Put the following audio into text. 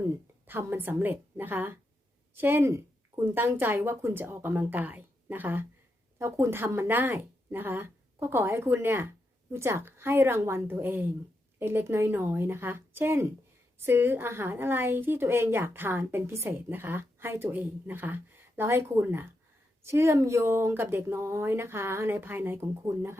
ทำมันสำเร็จนะคะ เช่น คุณตั้งใจว่าคุณจะออกกำลังกายนะคะ แล้วคุณทำมันได้นะคะ ก็ขอให้คุณเนี่ยรู้จักให้รางวัลตัวเองเล็กๆน้อยๆนะคะ เช่น ซื้ออาหารอะไรที่ตัวเองอยากทานเป็นพิเศษนะคะ ให้ตัวเองนะคะ แล้วให้คุณน่ะ เชื่อมโยงกับเด็กน้อยนะคะ ในภายในของคุณนะคะ